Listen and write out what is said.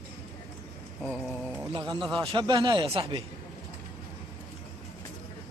والله غنظرة شابة هنايا صاحبي.